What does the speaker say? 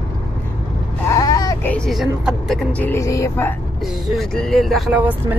كاين شي جن قدك انت اللي جاية في 2 الليل داخله وسط من.